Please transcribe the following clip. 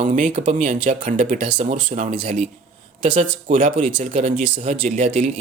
नोंगमेकपम यांच्या खंडपीठासमोर सुनावणी झाली. तसंच कोल्हापूर, इचलकरंजीसह जिल्ह्यातील.